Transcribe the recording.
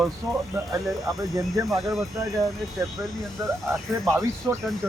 એટલે આપણે જેમ જેમ આગળ વધતા ગયા અને સ્ટેપવેલની અંદર આશરે 2200 ટન.